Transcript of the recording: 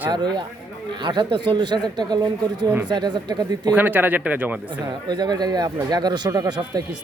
আর ওই আঠাতে 40,000 টাকা লোন করেছি, ওখানে 4,000 টাকা দিতে। ওখানে 4,000 টাকা জমা দিচ্ছে। হ্যাঁ, ওই জায়গায় যাই আপনার 1100 টাকা সপ্তাহে কিস্তি।